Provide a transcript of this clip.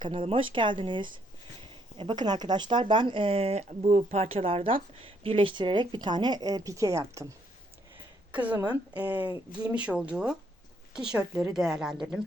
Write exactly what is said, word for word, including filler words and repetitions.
Kanalıma hoş geldiniz. E, bakın arkadaşlar, ben e, bu parçalardan birleştirerek bir tane e, pike yaptım. Kızımın e, giymiş olduğu tişörtleri değerlendirdim.